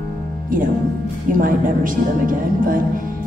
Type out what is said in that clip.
You know, you might never see them again, but.